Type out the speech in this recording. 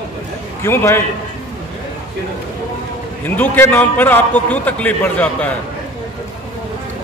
क्यों भाई, हिंदू के नाम पर आपको क्यों तकलीफ बढ़ जाता है?